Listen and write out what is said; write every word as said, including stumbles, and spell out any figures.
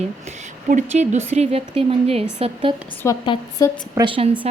पुढची दुसरी व्यक्ती म्हणजे सतत स्वतःचंच प्रशंसा.